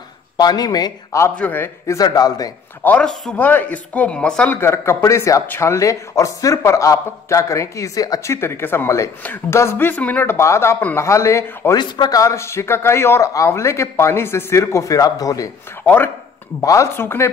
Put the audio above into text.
पानी में आप जो है इसे डाल दें और सुबह इसको मसल कर कपड़े से आप छान लें और सिर पर आप क्या करें कि इसे अच्छी तरीके से मलें। 10-20 मिनट बाद आप नहा लें और इस प्रकार शिकाकाई और आंवले के पानी से सिर को फिर आप धो लें और बाल सूखने।